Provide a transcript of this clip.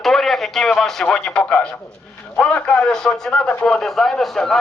Територіях, які ми вам сьогодні покажемо. Вона каже, що ціна такого дизайну сягає.